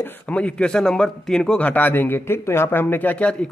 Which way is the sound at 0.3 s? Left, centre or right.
Centre.